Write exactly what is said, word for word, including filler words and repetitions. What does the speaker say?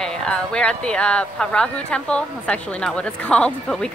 Uh, we're at the uh, Parahu Temple. That's actually not what it's called, but we